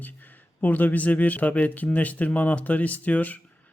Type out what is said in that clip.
Burada bize bir tabi etkinleştirme anahtarı istiyor.